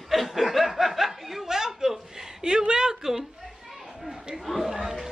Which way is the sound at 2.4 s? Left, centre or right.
Centre.